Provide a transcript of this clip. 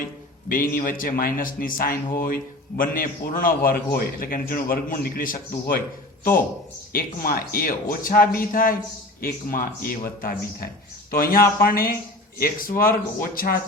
બેયની વચ્ચે માઇનસની સાઇન હોય, બંને પૂર્ણ વર્ગ હોય, એટલે કે જેનું વર્ગમૂળ નીકળી શકતું હોય, તો એકમાં એ ઓછા બી થાય, એકમાં એ વત્તા બી થાય. તો અહીંયા આપણને એક્સ વર્ગ ઓછા.